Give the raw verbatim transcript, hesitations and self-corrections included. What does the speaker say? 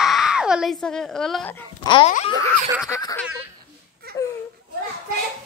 Walay sa wala. Ah!